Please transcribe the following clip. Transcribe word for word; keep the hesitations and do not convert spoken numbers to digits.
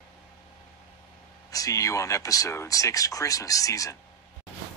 See you on episode six Christmas season.